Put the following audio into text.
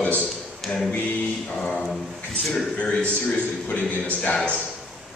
And we considered very seriously putting in a status.